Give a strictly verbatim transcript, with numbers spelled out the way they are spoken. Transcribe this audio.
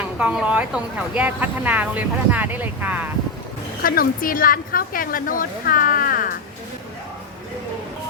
กองร้อยตรงแถวแยกพัฒนาโรงเรียนพัฒนาได้เลยค่ะ ขนมจีนร้านข้าวแกงละโนดค่ะ